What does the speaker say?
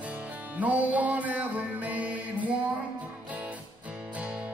No one ever made one.